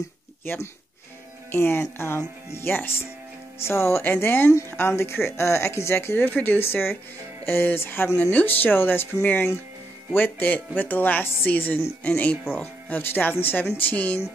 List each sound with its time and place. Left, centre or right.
1.5 s speech: left